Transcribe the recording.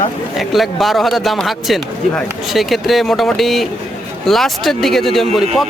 1,12,000 দাম হাঁকছেন। জি ভাই। সেক্ষেত্রে মোটামুটি লাস্টের দিকে যদি আমি বলি কত?